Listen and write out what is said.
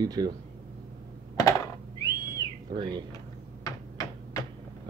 2, 3.